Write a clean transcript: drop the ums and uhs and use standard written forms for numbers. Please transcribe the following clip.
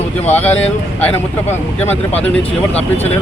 ఉద్యమం ఆగలేదు. ఆయన ముఖ్యమంత్రి పదవి నుంచి ఎవరు తప్పించలేరు.